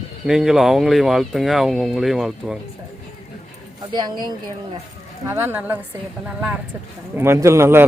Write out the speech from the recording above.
நீங்களும் அவங்களையும் வாழ்த்துங்க, அவங்க உங்களையும் வாழ்த்துவாங்க. அப்படியே அங்கேயும் கேளுங்க, அதான் நல்ல விஷயம். இப்போ நல்லா அரைச்சிருக்காங்க. மஞ்சள் நல்லா.